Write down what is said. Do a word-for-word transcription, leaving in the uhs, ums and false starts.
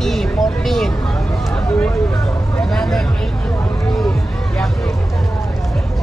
fourteen. one hundred eighty.